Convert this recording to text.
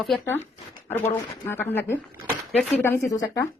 Coffee একটা, আরো বড় কার্টুন লাগবে। Red C vitamin C juice একটা।